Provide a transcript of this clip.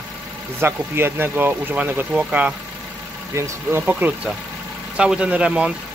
Zakup jednego używanego tłoka, więc no pokrótce. Cały ten remont.